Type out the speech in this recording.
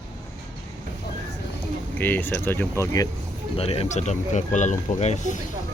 Okey, saya sudah jumpa gate dari Amsterdam ke Kuala Lumpur, guys.